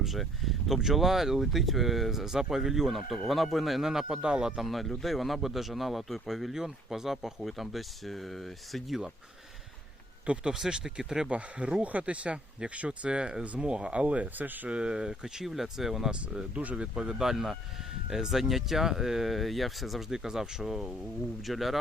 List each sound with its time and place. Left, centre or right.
0.0 s speech: centre
4.2 s speech: right
4.5 s a man's voice: centre
10.5 s speech: centre
11.3 s speech: right
14.0 s speech: right
14.7 s a man's voice: right; by 21.8 s centre